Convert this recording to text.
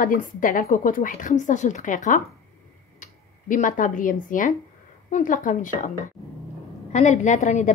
غادي نسد على الكوكوط واحد 15 دقيقة بما طاب ليا مزيان، ونتلاقاو ان شاء الله. أنا البنات راني دابا.